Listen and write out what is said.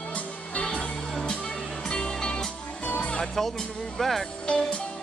I told him to move back.